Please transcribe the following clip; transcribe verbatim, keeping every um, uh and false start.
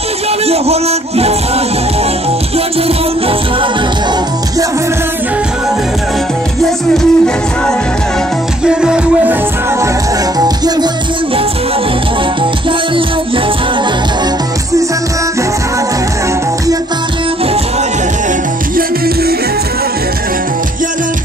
የሆላንድ፣ የጀርመን፣ የሆላንድ፣ የስዊድን፣ የኖርዌይ፣ የቤልጅየም፣ የስዊዘርላንድ፣ የጣሊያን፣ የግሪክ።